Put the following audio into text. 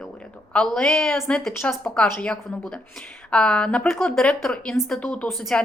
Уряду. Але, знаєте, час покаже, як воно буде. Наприклад, директор Інституту соціальної